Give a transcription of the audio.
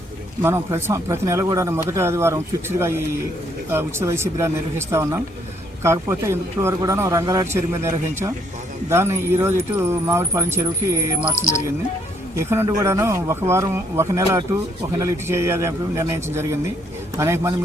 మనం ప్రతి నెల కూడా మొదటి ఆదివారం ఫిక్స్డ్గా ఈ ఉచిత వైద్య శిబిరాన్ని నిర్వహిస్తూ ఉన్నాం. కాకపోతే ఇప్పటి వరకు కూడా రంగారెడ్డి చెరువు మీద నిర్వహించాం. దాన్ని ఈ రోజు ఇటు మామిడిపాలెం చెరువుకి మార్చడం జరిగింది. ఇక నుండి కూడాను ఒక వారం, ఒక నెల అటు ఒక నెల ఇటు చేయాలని నిర్ణయించడం జరిగింది. అనేక మంది.